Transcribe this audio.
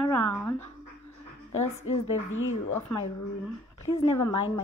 Around. This is the view of my room. Please never mind my